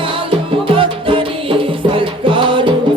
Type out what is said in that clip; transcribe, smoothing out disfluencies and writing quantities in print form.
వద్దని సర్కారు.